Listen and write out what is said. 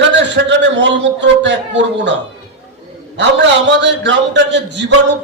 সেখানে সেখানে মলমূত্র ত্যাগ করব না। আমরা আমাদের গ্রামটাকে জীবাণু।